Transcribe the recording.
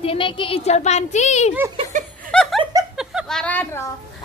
Dene iki ijol panci. Waran ro.